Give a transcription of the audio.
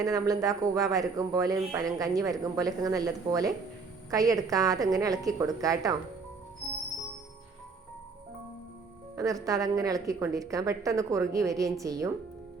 നമ്മളെന്താ കൂവ വരക്കും പോലെ പനങ്കഞ്ഞി വരക്കും പോലെയൊക്കെ നല്ലതുപോലെ കൈയെടുക്കാതെ ഇങ്ങനെ ഇളക്കി കൊടുക്കുക കേട്ടോ. നിർത്താതെ അങ്ങനെ ഇളക്കിക്കൊണ്ടിരിക്കാം. പെട്ടെന്ന് കുറുകി വരികയും ചെയ്യും.